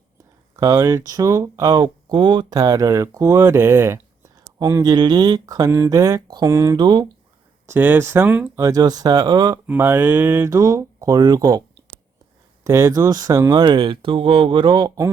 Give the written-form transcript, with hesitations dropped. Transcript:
가을추 아홉 구 달을 9월에 옹길리 컨대 콩두 재성 어조사어 말두 골곡 대두성을 두곡으로.